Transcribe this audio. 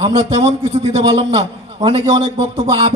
আমরা তেমন কিছু দিতে পারলাম না। অনেকে অনেক বক্তব্য।